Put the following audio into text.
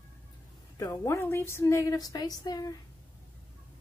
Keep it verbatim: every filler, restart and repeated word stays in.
Do I want to leave some negative space there?